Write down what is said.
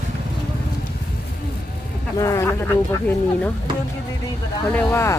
มานะคะดูประเพณีเนาะ เขาเรียกว่า